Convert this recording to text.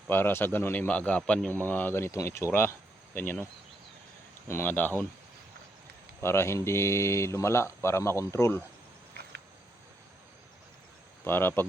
Para sa ganun ay maagapan yung mga ganitong itsura. Ganyan, no? Yung mga dahon. Para hindi lumala, para makontrol. Para pag